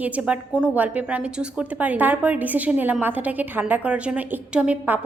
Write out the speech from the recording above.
গিয়েছে, বাট কোনো ওয়ালপেপার আমি চুজ করতে পারি। তারপরে ডিসিশন নিলাম মাথাটাকে ঠান্ডা করার জন্য একটু আমি পাপড়।